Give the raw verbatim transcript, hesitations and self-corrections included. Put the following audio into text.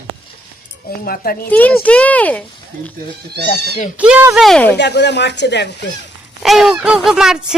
এই মাথা নিয়ে তিনটে। চারটে। কি হবে? ওই দেখ, ওরা মারছে, দেখ ওকে। এই ওকে ওকে মারছে।